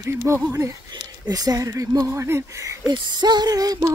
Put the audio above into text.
Morning. It's Saturday morning. It's Saturday morning.